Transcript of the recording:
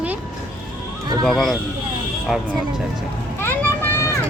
ওর বাবার আর আচ্ছা আচ্ছা।